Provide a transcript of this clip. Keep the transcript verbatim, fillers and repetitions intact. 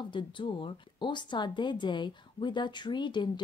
The door or start their day without reading.